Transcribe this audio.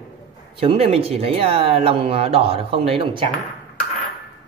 Trứng thì mình chỉ lấy lòng đỏ, không lấy lòng trắng.